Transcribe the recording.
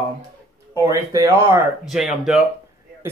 Or if they are jammed up,